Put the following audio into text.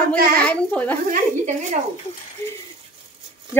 ꞌMứng ꞌmứng thôi ꞌva.